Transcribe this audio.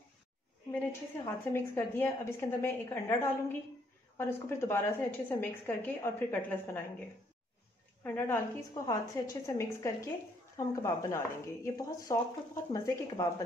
मैंने अच्छे से हाथ से मिक्स कर दिया। अब इसके अंदर मैं एक अंडा डालूंगी और इसको फिर दोबारा से अच्छे से मिक्स करके और फिर कटलेट्स बनाएंगे। अंडा डाल के इसको हाथ से अच्छे से मिक्स करके हम कबाब बना लेंगे। ये बहुत सॉफ्ट और बहुत मज़े के कबाब।